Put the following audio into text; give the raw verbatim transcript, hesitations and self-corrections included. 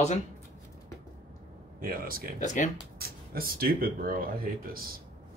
Yeah, that's game. That's game. That's stupid, bro. I hate this.